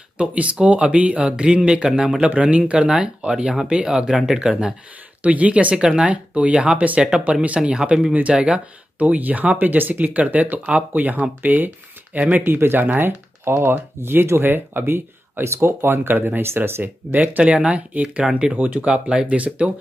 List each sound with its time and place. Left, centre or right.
0.2 s speech: right
5.2 s speech: right
5.8 s speech: right
7.4 s speech: right
12.5 s speech: right
12.8 s speech: right
17.0 s speech: right